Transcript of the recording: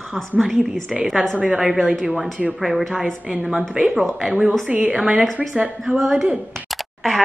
cost money these days. That is something that I really do want to prioritize in the month of April, and we will see in my next reset how well I did. I have